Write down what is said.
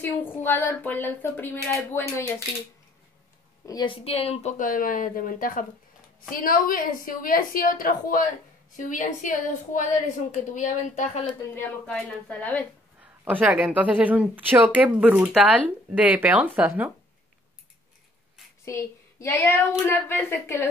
Si un jugador, pues lanzó primero es bueno y así. Y así tienen un poco de ventaja. Si hubiera sido otro jugador, si hubieran sido dos jugadores, aunque tuviera ventaja, lo tendríamos que haber lanzado a la vez. O sea que entonces es un choque brutal de peonzas, ¿no? Sí, y hay algunas veces que los